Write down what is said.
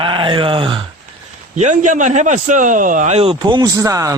아유, 연기 한번 해봤어. 아유, 봉수산.